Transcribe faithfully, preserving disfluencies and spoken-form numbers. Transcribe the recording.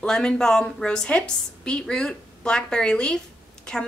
Lemon balm, rose hips, beetroot, blackberry leaf,